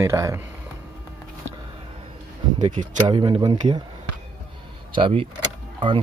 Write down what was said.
नहीं रहा है। देखिए चाबी मैंने बंद किया, चाबी ऑन।